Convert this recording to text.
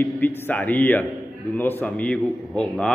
Pizzaria do nosso amigo Ronaldo.